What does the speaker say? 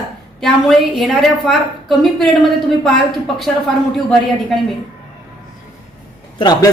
त्यामुळे येणाऱ्या फार कमी पिरियडमध्ये तुम्ही पाहाल की पक्षाला फार मोठी उभारी या ठिकाणी मिळेल. तर आपल्या.